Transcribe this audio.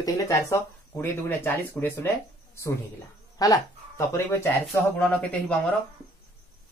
କେତେ ହେଲେ 400, 20 ଦୁଗୁଣେ 40, 20 ଶୂନ 0 ହେଇଗଲା, ହେଲା। ତାପରେ ଏବେ 400 ଗୁଣନ କେତେ ହେଇବ ଆମର?